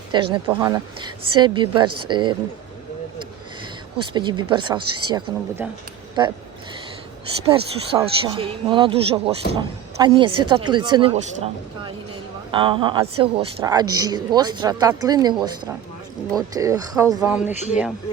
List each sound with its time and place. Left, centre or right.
0.1 s a woman's voice: centre
4.1 s a woman's voice: centre
7.4 s a woman's voice: centre
17.5 s speech: centre